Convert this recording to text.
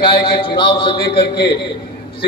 निकाय के चुनाव से लेकर के।